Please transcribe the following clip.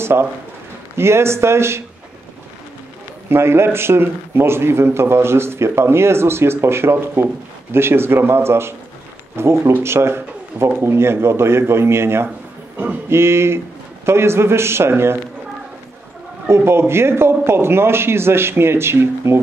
Jesteś w najlepszym możliwym towarzystwie. Pan Jezus jest pośrodku, gdy się zgromadzasz dwóch lub trzech wokół Niego, do Jego imienia. I to jest wywyższenie. Ubogiego podnosi ze śmieci, mówi.